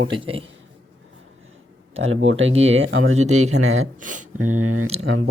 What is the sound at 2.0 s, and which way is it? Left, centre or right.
Speech, right.